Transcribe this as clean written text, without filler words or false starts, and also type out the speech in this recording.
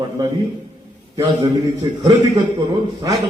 पाटलांनी त्या जमिनीचे खरेदी खत करून 7.